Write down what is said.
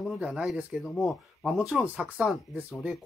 ものではないですけれども、もちろん酢酸ですので、